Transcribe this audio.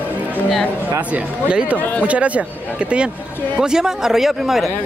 Ya. Gracias. Ya listo, muchas gracias. Que esté bien. ¿Cómo se llama? Arrollado Primavera.